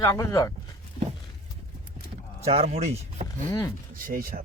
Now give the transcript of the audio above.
চার মুড়ি। সেই স্বাদ।